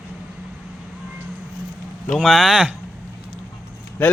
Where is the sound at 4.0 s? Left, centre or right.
Centre.